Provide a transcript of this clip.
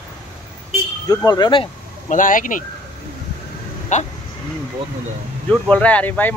झूठ बोल रहे हो ना, मज़ा आया कि नहीं? हाँ? बहुत मजा आया। झूठ बोल रहा है अरे भाई।